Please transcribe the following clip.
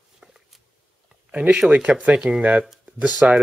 I initially kept thinking that this side